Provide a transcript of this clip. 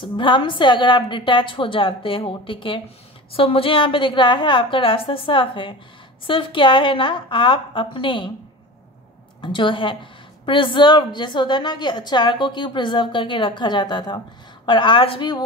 भ्रम से अगर आप डिटैच हो जाते हो, ठीक है, सो मुझे यहाँ पे दिख रहा है आपका रास्ता साफ है। सिर्फ क्या है ना, आप अपने जो है प्रिजर्व, जैसे होता है ना कि अचार को क्यों प्रिजर्व करके रखा जाता था, और आज भी।